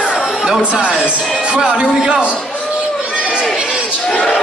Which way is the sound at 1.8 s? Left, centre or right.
Right.